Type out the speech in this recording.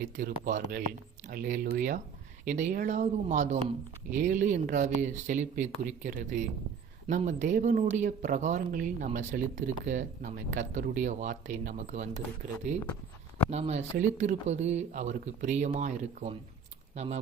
செழித்திருப்பார்கள். அல்லேலூயா. இந்த ஏழாவது மாதம் 7 என்றாவே செழிப்பை குறிக்கிறது. நம்ம தேவனுடைய பிரகாரங்களில் நம்ம செழித்திருக்க நம்ம கர்த்தருடைய வார்த்தை நமக்கு வந்திருக்கிறது. நம்ம செழித்திருப்பது அவருக்கு பிரியமாக இருக்கும். நம்ம.